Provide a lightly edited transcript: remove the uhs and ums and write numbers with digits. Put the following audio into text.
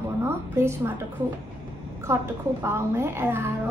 ပေါ့နော်။ Bridge မှာတစ်ခု chord တစ်ခုပါအောင်မယ်အဲ့ဒါကတော့